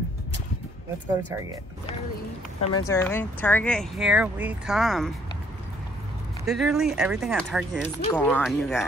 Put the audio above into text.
Let's go to Target. Early. Summer's early. Target, here we come. Literally everything at Target is gone, you guys.